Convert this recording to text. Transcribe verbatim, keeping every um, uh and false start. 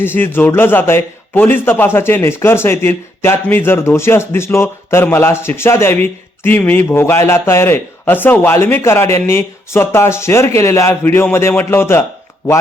जोडलं जात आहे. पोलीस तपासाचे निष्कर्ष येतील, त्यात मी जर दोषी अस- दिसलो तर मला शिक्षा द्यावी, ती मी भोगायला तयार आहे, असं वाल्मिक कराड यांनी स्वतः शेअर केलेल्या व्हिडिओमध्ये म्हटलं होतं.